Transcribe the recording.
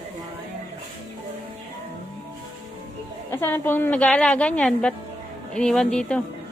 Asan pong nag-aalaga niyan? Ba't iniwan dito?